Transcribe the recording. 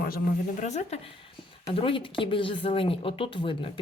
Можемо відобразити. А другий такий більш зелені. Отут видно.